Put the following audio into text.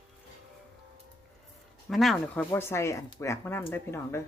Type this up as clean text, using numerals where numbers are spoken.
มะนาวเนี่ยข่อยบ่ใส่อันเปลือกมะนาวเด้อพี่น้องเด้อ